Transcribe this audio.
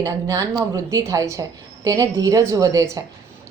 જ્ઞાનમાં વૃદ્ધિ થાય છે, તેને ધીરજ વધે છે.